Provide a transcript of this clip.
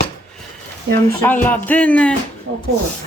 Ja myślę, Aladyny. O kurde.